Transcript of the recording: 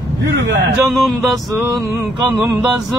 Yürü be. Canımdasın, kanımdasın.